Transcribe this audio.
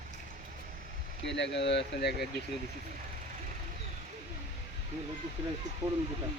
केल्या का संध्याकाळी दुसऱ्या दिवशी. केलं दुसऱ्या दिवशी फोडून देतात.